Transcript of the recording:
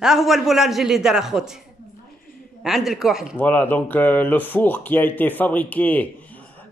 ها هو ال boulanger اللي دار اخوتي عند الكحل. Voilà, donc le four qui a été fabriqué.